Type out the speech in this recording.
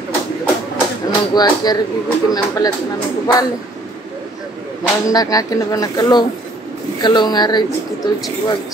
Na noqu a kere vei Viti me baleta na noqu vale. Vakavinavinaka ga kina vei na Kalou. Kalou ga raici keitou tiko.